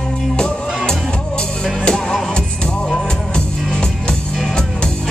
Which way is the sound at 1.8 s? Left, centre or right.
Centre.